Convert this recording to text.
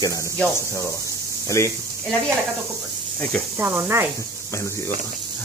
Nyt Joo. Seuraavaksi. Eli Elä vielä kato, kun Eikö? Täällä on näin. Meinasin.